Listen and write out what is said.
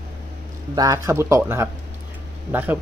ดาร์คคาบุโตะนะครับ ดาร์คคา